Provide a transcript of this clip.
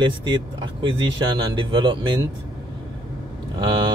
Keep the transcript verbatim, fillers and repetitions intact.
Estate acquisition and development. Um,